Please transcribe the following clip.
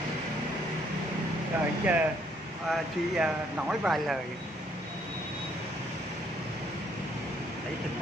Rồi chị nói vài lời.